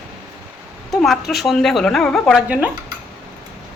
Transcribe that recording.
তো মাত্র সন্ধে হলো না বাবা পড়ার জন্য?